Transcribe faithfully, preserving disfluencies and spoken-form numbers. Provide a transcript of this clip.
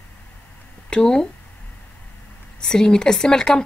اتنين تلاتة، متقسمة لكام؟